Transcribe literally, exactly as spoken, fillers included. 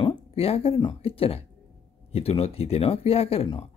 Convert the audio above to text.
ක්‍රියා කරනවා. එච්චරයි. හිතුනොත් හිතෙනවා, ක්‍රියා කරනවා.